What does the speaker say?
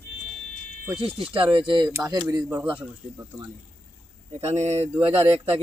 25-30টা রয়েছে বাঁশের ব্রিজ বড়খলা সমষ্টির বর্তমানে। এখানে 2001 থেকে।